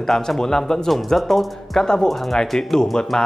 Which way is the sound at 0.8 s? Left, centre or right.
Centre.